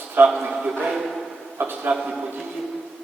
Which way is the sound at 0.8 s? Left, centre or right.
Centre.